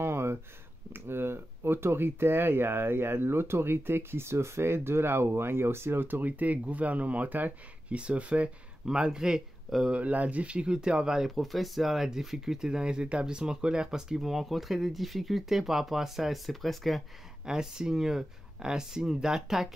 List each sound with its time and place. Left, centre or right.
0.0 s a sound: right
0.9 s speech: right
7.9 s speech: right
8.8 s speech: centre
9.8 s speech: right; by 17.0 s centre
17.5 s speech: centre